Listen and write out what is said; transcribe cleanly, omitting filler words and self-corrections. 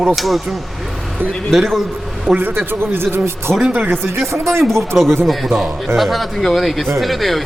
좀 내리고 올릴 때 조금 이제 좀 덜 힘들겠어. 이게 상당히 무겁더라고요, 생각보다. 네, 타타 같은 경우는 이게 스틸로 되어.